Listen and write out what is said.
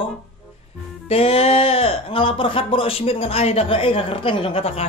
Te nga la pyrkhat baroh shi miet ngan ai da kaei ka kyrteng jong kata ka.